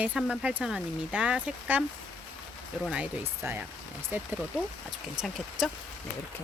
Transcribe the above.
38,000원입니다. 색감 요런 아이도 있어요. 네, 세트로도 아주 괜찮겠죠? 네, 이렇게.